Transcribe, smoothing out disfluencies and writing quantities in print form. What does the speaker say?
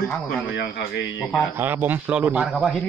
คนมายังคาเก เอาครับผม รอลุ้น ปานกับว่าเห็น